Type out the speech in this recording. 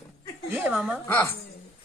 ये मामा। हाँ।